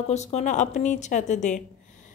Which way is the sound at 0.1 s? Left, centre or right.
Left.